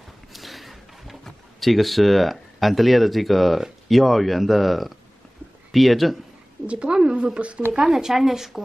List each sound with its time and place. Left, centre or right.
0.3 s a sound: centre
1.2 s speech: centre
6.6 s speech: right
7.9 s speech: centre